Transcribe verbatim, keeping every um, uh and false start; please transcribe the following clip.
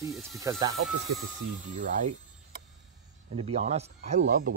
It's because that helped us get the C G right. And to be honest, I love the way.